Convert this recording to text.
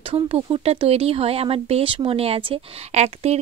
প্রথম পুকুরটা তৈরি হয় আমার বেশ মনে আছে, 1-1.5।